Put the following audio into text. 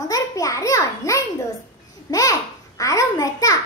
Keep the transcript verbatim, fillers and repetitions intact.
मगर प्यारे ऑनलाइन दोस्त, मैं आरव मेहता।